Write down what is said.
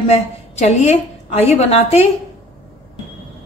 में। चलिए आइए बनाते हैं।